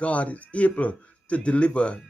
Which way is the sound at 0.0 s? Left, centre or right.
Left.